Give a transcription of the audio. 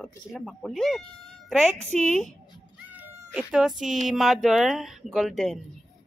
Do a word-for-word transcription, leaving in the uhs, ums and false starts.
Ito sila makulit. Trexie. Ito si Mother Golden.